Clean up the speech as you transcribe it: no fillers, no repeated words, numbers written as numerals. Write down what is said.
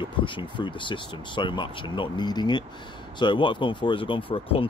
You're pushing through the system so much and not needing it. So what I've gone for is I've gone for a